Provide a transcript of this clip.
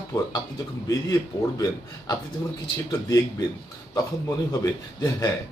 তারপর আপনি যখন বেরিয়ে পড়বেন, আপনি যখন কিছু একটা দেখবেন, তখন মনে হবে যে হ্যাঁ।